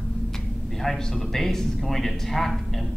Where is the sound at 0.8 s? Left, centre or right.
Centre.